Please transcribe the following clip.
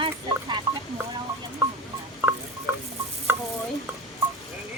ถาดแคบหมูเรายังไม่หมดเลย โอ้ย